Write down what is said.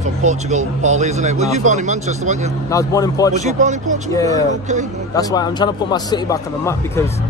From Portugal, Paulie, isn't it? Were you born in Manchester, weren't you? No, I was born in Portugal. Was you born in Portugal? Yeah. Right, okay. That's why I'm trying to put my city back on the map, because